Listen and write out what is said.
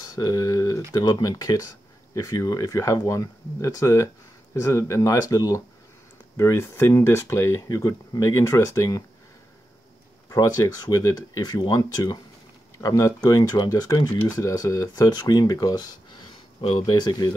development kit if you have one. It's a nice little very thin display. You could make interesting projects with it if you want to. I'm not going to, I'm just going to use it as a third screen because, well, basically.